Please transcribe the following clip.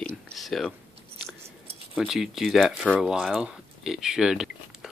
So once you do that for a while, it should.